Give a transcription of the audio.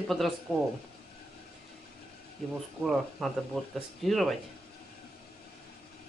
Подростковым. Его скоро надо будет кастрировать.